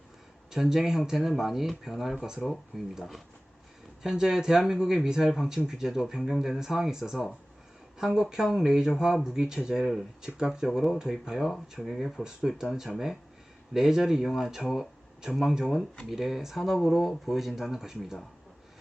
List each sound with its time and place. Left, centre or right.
0.5 s speech: centre
4.0 s speech: centre
10.2 s speech: centre
11.3 s speech: centre
12.2 s speech: centre